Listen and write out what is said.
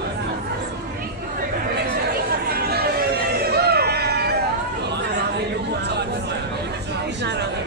He's not on.